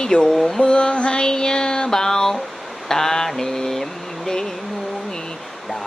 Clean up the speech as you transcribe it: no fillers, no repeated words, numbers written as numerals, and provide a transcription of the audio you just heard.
Dù mưa hay bão, ta niệm đi nuôi.